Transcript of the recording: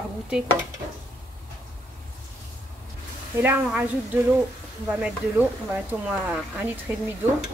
Goûter quoi. Et là, on rajoute de l'eau. On va mettre de l'eau. On va mettre au moins 1,5 litre d'eau.